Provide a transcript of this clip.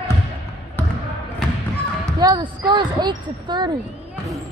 Yeah, the score is 8-30.